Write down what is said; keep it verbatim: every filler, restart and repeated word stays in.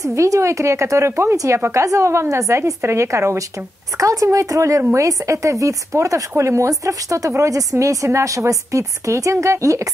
В видеоигре, которую, помните, я показывала вам на задней стороне коробочки. Skulltimate Roller Maze – это вид спорта в школе монстров, что-то вроде смеси нашего спидскейтинга и